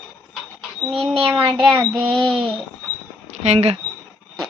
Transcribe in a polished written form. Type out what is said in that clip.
ನಿನ್ನೆ ಮಾಡ್ರೆ ಅದೇ. ಹೆಂಗ?